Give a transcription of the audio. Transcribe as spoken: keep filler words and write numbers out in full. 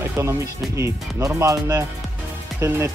Ekonomiczny i normalny. Tylny.